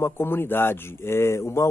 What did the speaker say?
Uma comunidade, uma